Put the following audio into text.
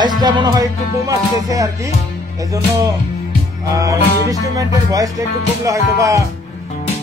ভয়েসটা মনে হয় একটু কম আসতেছে আর কি, এই জন্য ইনস্ট্রুমেন্টের ভয়েসটা একটু কমলে হয়তো বা।